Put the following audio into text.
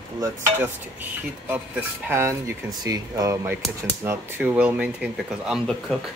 Let's just heat up this pan. You can see my kitchen's not too well maintained because I'm the cook.